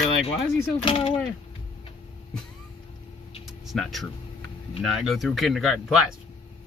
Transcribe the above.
You're like, why is he so far away? It's not true. I did not go through kindergarten twice.